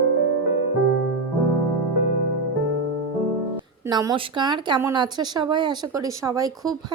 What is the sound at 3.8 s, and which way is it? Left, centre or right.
Speech, centre.